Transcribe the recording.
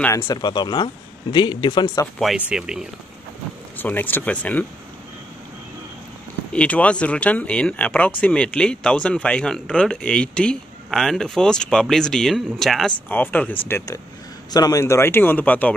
Answer பார்த்தோம்னா தி defence of பாய்சி அப்படிங்கிறது. So next question, it was written in approximately 1580 and first published in dash after his death. So நம்ம இந்த writing வந்து பார்த்தோம்.